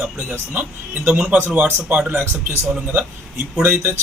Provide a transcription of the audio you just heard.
Apply చేస్తున్నాం. ఇంత మునుపు అసలు వాట్సాప్ ఆర్డర్లు యాక్సెప్ట్ చేసేవాళ్ళం కదా, ఇప్పుడైతే.